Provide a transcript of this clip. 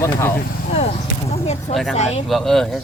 บ่เข้า เออต้องเฮ็ดสดใส บอกเออเฮ็ด